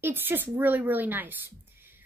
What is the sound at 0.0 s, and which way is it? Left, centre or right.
Speech, right.